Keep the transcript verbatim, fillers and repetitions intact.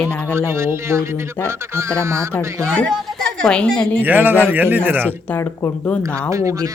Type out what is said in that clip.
ಏನಾಗಲ್ಲ, ಹೋಗ್ಬೋದು ಅಂತ ಆ ಥರ ಮಾತಾಡಿಕೊಂಡು ಫೈನಲಿ ಹೇಳೋಣ, ಎಲ್ಲಿದ್ದೀರಾ? ಸುತ್ತಾಡಿಕೊಂಡು ನಾವು ಹೋಗಿದ್ದು.